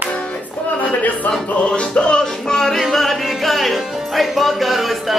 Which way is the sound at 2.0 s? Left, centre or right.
Left.